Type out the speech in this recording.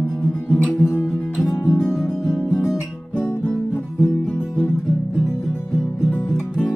(no speech)